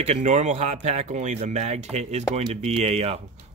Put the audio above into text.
Like a normal hot pack, only the magged hit is going to be a